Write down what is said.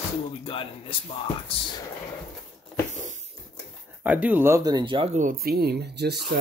See what we got in this box. I do love the Ninjago theme. Just